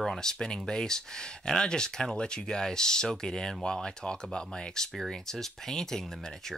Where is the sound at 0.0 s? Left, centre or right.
Centre.